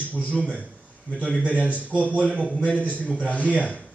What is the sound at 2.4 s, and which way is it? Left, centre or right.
Speech, left.